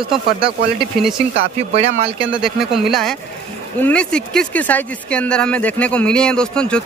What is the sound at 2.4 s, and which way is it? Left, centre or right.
Speech, centre.